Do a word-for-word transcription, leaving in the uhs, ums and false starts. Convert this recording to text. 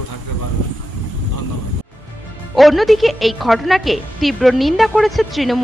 থাকতে পারবেন না। ধন্যবাদ। অন্যদিকে এই ঘটনাকে তীব্র নিন্দা করেছে তৃণমূল।